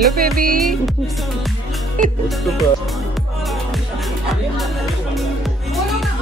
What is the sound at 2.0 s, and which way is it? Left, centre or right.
Speech, right.